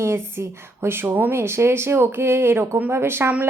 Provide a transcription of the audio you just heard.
এসেছি। ওই সোহম এসে এসে ওকে এরকমভাবে সামলা।